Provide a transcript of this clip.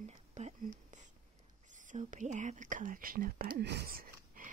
Buttons. So pretty. I have a collection of buttons.